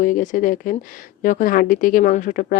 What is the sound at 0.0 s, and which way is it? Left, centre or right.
Speech, left.